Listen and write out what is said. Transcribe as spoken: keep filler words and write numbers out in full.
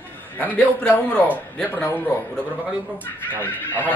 Karena dia pernah umroh, dia pernah umroh. Udah berapa kali umroh? Sekali.